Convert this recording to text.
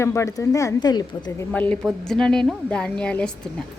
పడుతుంది, అంత వెళ్ళిపోతుంది. మళ్ళీ పొద్దున నేను ధాన్యాలు వేస్తున్నా.